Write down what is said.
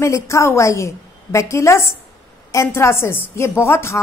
में लिखा हुआ है ये बैसिलस एंथ्रासिस, ये बहुत।